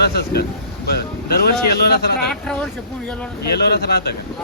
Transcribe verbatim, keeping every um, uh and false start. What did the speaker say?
असंच का? बरं, दरवर्षी येलोराच राहतं? अठरा वर्ष पूर्ण येलोराच राहतं का?